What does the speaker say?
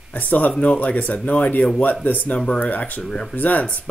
I still have no, like I said, no idea what this number actually represents.